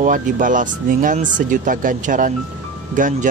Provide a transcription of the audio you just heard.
Dibalas dengan sejuta ganjaran.